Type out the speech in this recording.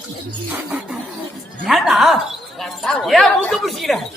ஏன்டா ஏன் மூக்க பிடிச்சிக்கிற?